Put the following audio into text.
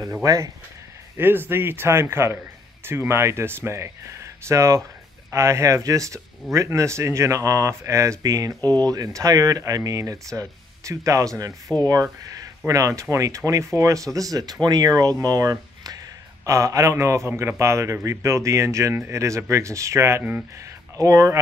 Of the way is the TimeCutter, to my dismay. So I have just written this engine off as being old and tired. I mean, it's a 2004. We're now in 2024, so this is a 20-year-old mower. I don't know if I'm going to bother to rebuild the engine. It is a Briggs & Stratton, or